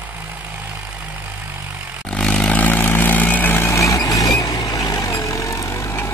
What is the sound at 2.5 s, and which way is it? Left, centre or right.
Vehicle, left.